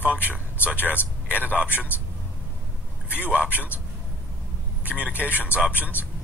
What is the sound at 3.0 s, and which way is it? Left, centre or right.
Speech, left.